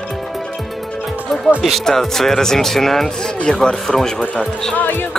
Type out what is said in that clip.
Isto está de veras emocionante e agora foram as batatas.